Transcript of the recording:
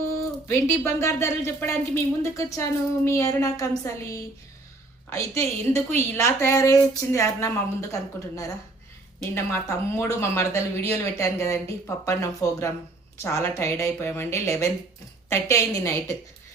వెండి బంగారు ధరలు చెప్పడానికి మీ ముందుకు వచ్చాను, మీ అరుణ కంసాలి. అయితే ఎందుకు ఇలా తయారై వచ్చింది అరుణ మా ముందుకు అనుకుంటున్నారా? నిన్న మా తమ్ముడు మా మరదలు వీడియోలు పెట్టాను కదండి, పప్పన్నం ప్రోగ్రామ్. చాలా టైర్డ్ అయిపోయామండి. 11:30 అయింది నైట్.